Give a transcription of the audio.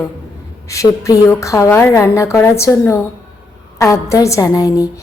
সে প্রিয় খাবার রান্না করার জন্য আবদার জানায়নি।